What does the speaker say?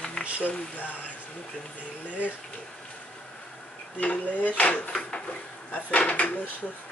Let me show you guys. Looking delicious. Delicious. I said delicious.